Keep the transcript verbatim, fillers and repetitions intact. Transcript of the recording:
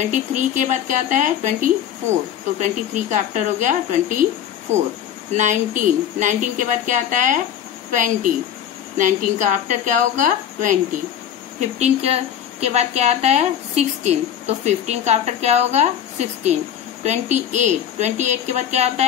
Twenty three के बाद क्या आता है? ट्वेंटी फोर, तो ट्वेंटी थ्री का आफ्टर हो गया twenty four. Nineteen, nineteen के बाद क्या आता है? ट्वेंटी, नाइनटीन का आफ्टर क्या होगा? ट्वेंटी। फिफ्टीन के, के बाद क्या आता है? सिक्सटीन, तो फिफ्टीन का आफ्टर क्या होगा? Sixteen. Twenty eight, twenty eight के बाद क्या आता है?